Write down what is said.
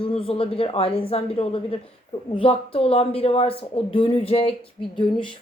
Olabilir, ailenizden biri olabilir. Uzakta olan biri varsa o dönecek, bir dönüş.